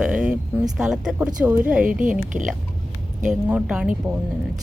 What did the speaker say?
ഈ സ്ഥലത്തെക്കുറിച്ച് ഒരു ഐഡിയ എനിക്കില്ല, എങ്ങോട്ടാണ് ഈ പോകുന്നതെന്ന്.